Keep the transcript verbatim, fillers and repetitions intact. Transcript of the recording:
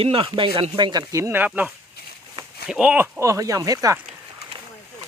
กินเนาะแบ่งกันแบ่งกันกินนะครับเนาะ โอ้โอ้ยำเฮ็ดกะ